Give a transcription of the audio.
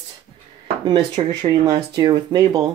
We missed trick-or-treating last year with Mabel.